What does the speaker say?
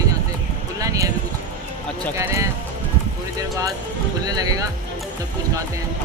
यहाँ से खुला नहीं है अभी कुछ। अच्छा। कह रहे हैं थोड़ी देर बाद खुलने लगेगा, सब कुछ खाते हैं।